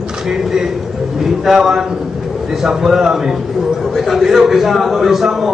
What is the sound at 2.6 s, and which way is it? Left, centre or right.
A man's voice, centre.